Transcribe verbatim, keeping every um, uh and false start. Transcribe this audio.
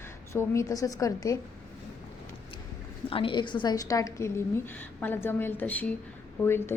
So मी तसंच करते आणि एक्सरसाइज स्टार्ट केली मी, मला जमेल तशी, होईल.